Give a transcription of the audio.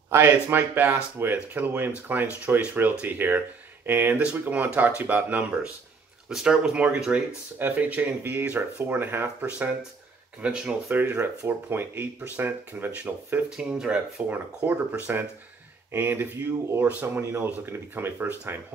Hi, it's Mike Bast with Keller Williams Client's Choice Realty here, and this week I want to talk to you about numbers. Let's start with mortgage rates. FHA and VAs are at 4.5%. Conventional 30s are at 4.8%. Conventional 15s are at 4.25%. And if you or someone you know is looking to become a first-time